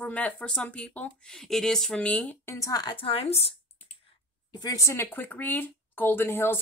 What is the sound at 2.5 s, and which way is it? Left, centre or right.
Speech, left.